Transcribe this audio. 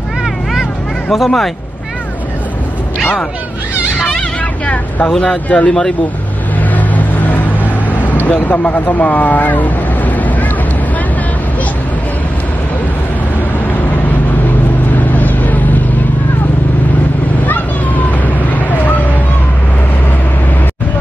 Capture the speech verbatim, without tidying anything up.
Mau somai? Ah. Tahunya aja. Tahunya aja lima ribu. Udah kita makan somai.